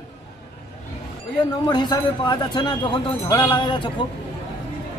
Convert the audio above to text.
ওই যে নম্বর হিসাবে পাওয়া যাচ্ছে না, যখন তখন ঝগড়া লাগা যাচ্ছে খুব।